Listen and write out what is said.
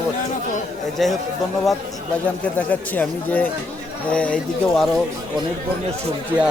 যাই হোক, ধন্যবাদ ভাইজানকে। দেখাচ্ছি আমি যে এইদিকেও আরও অনেক ধরনের সবজি।